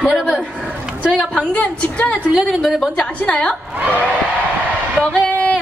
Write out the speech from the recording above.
여러분, 저희가 방금 직전에 들려드린 노래 뭔지 아시나요? 먹에.